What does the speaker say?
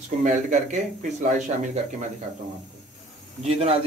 इसको मेल्ट करके फिर स्लाइस शामिल करके मैं दिखाता हूँ आपको। जी तो।